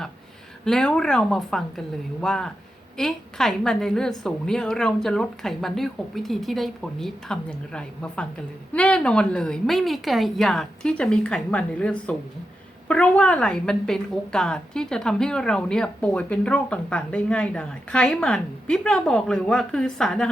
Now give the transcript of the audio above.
แล้วเรามาฟังกันเลยว่า เอ๊ะ ไขมันในเลือดสูงเนี่ยเราจะลดไขมันด้วย 6 วิธีที่ได้ผลนี้ทำอย่างไรมาฟังกันเลย แน่นอนเลยไม่มีใครอยากที่จะมีไขมันในเลือดสูง เพราะว่าอะไรมันเป็นโอกาสที่จะทำให้เราเนี่ยป่วยเป็นโรคต่างๆ ได้ง่ายได้ ไขมันพี่ปลาบอกเลยว่าคือสารอาหาร